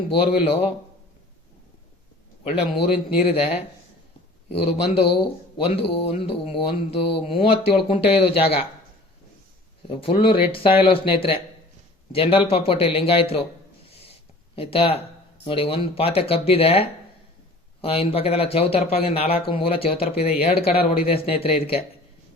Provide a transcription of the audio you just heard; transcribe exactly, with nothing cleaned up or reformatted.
Borewell ಒಳ್ಳೆ ಮೂರು inch ನೀರಿದೆ. ಇವರು ಬಂದು ಒಂದು ಒಂದು ಒಂದು ಮೂವತ್ತೇಳು ಕುಂಟೆ ಇದು ಜಾಗ. Full red soil ಸ್ನೇಹಿತರೆ, ಜನರಲ್ ಪ್ರಾಪರ್ಟಿ, ಲಿಂಗಾಯತರು, ಆಯಿತಾ? ನೋಡಿ, ಒಂದು ಪಾತೆ ಕಬ್ಬಿದೆ. ಇನ್ನು ಬಾಕಿದೆಲ್ಲ ಚೌತರ್ಪಾಗಿ ನಾಲ್ಕು ಮೂಲ ಚೌತರ್ಪ ಇದೆ. ಎರಡು ಕಡೆ ರೋಡ್ ಇದೆ ಸ್ನೇಹಿತರೆ ಇದಕ್ಕೆ.